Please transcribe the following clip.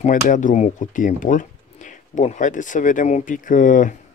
Mai dea drumul cu timpul. Bun, haideți să vedem un pic.